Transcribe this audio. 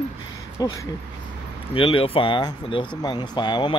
เดี๋ยวเหลือฝาเดี๋ยวสั่งฝามาใหม่